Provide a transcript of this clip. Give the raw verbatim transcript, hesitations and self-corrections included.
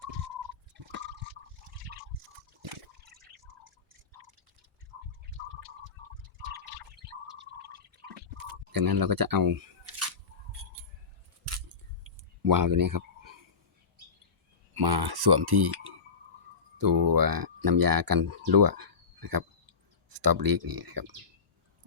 จากนั้นเราก็จะเอา วาล์วตัวนี้ครับ มาสวมที่ ตัวน้ำยากันรั่วนะครับ Stop Leak นี่นะครับ